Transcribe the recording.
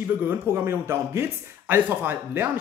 Gehirnprogrammierung, darum geht's. Alpha-Verhalten lernen.